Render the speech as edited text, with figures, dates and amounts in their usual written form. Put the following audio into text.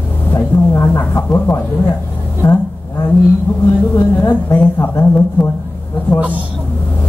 ใส่ทำงานหนักขับรถบ่อยใช่ไหมเนี่ย ฮะ งานมีทุกคืนทุกคืนเลยนะ ไม่ได้ขับนะรถชน รถชน